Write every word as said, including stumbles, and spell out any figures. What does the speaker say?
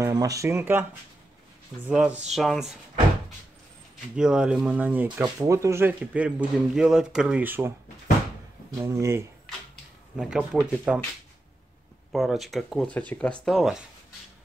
Машинка ЗАЗ Шанс. Делали мы на ней капот уже, теперь будем делать крышу на ней. На капоте там парочка коцочек осталась.